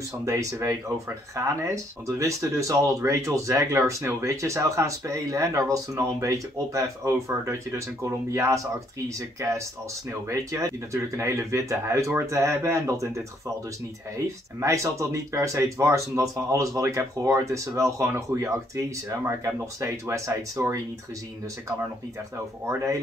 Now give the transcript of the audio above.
Van deze week over gegaan is. Want we wisten dus al dat Rachel Zegler Sneeuwwitje zou gaan spelen. En daar was toen al een beetje ophef over dat je dus een Colombiaanse actrice cast als Sneeuwwitje. Die natuurlijk een hele witte huid hoort te hebben en dat in dit geval dus niet heeft. En mij zat dat niet per se dwars, omdat van alles wat ik heb gehoord is ze wel gewoon een goede actrice. Maar ik heb nog steeds West Side Story niet gezien, dus ik kan er nog niet echt over oordelen.